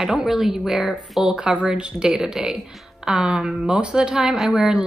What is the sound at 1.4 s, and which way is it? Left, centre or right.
Music, right.